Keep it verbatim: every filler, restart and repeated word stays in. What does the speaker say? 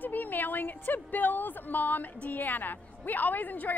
To be mailing to Bill's mom, Deanna. We always enjoy